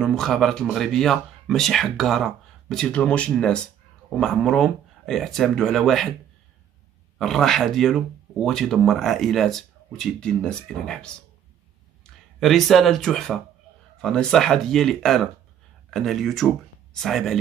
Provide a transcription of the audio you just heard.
المخابرات المغربية ماشي حقارة، ما تيظلموش الناس، وما عمرهم يعتمدوا على واحد الراحة ديالو هو تيدمر عائلات وتيدي الناس إلى الحبس. رسالة لتحفه، فالنصيحه ديالي أنا ان اليوتيوب صعيب عليك.